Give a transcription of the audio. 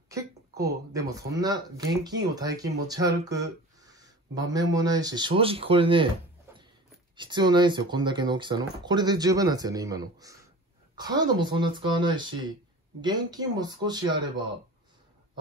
結構、でもそんな現金を大金持ち歩く場面もないし、正直これね、必要ないんですよ。こんだけの大きさの。これで十分なんですよね、今の。カードもそんな使わないし、現金も少しあれば、